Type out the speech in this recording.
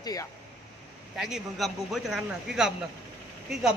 Chị ạ. Trải nghiệm phần gầm cùng với Trần Anh nè, cái gầm nè. Cái gầm.